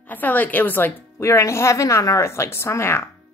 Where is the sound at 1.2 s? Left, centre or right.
Left.